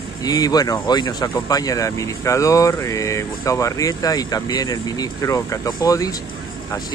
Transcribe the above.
Y bueno, hoy nos acompaña el administrador Gustavo Arrieta y también el ministro Katopodis. Así.